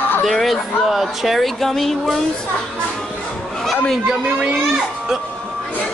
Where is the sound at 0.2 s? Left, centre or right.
Centre.